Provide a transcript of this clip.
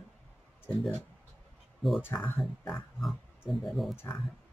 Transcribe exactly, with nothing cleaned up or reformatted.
真的落差很大哈，真的落差很。